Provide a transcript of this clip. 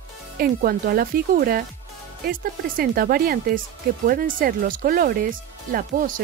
En cuanto a la figura, esta presenta variantes que pueden ser los colores, la pose.